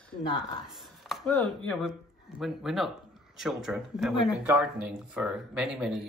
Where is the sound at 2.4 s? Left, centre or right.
Centre.